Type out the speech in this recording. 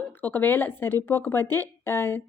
ఒకవేళ సరిపోకపోతే.